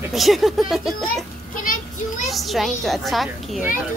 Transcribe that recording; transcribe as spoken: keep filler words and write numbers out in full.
Can I do it? Can I do it? She's trying to attack you.